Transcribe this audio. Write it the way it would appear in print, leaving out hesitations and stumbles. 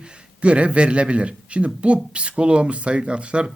görev verilebilir. Şimdi bu psikologumuz sayın arkadaşlar.